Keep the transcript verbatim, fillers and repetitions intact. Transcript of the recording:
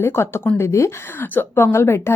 కొత్త కుండ ఇది. సో పొంగల్ పెట్టాలి.